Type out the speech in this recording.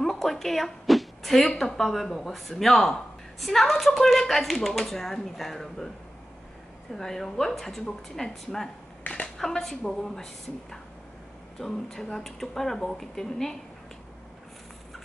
먹고 올게요. 제육덮밥을 먹었으며 시나몬 초콜릿까지 먹어줘야 합니다, 여러분. 제가 이런 걸 자주 먹진 않지만 한 번씩 먹으면 맛있습니다. 좀 제가 쪽쪽 빨아 먹었기 때문에 이렇게.